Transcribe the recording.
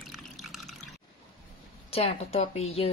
ចាបន្ទាប់ពីយើង